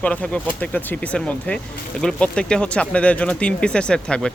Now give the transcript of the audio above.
করা থাকবে প্রত্যেকটা থ্রি পিসের মধ্যে। এগুলো প্রত্যেকটা হচ্ছে আপনাদের জন্য 3 পিসের সেট থাকবে।